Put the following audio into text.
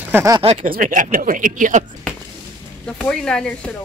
Because we have no radios. The 49ers should have.